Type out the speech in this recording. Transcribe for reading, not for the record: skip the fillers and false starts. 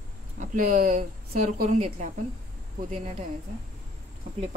आपलं सर्व करून घेतलं आपण. पुदिना ठेवायचा आपले.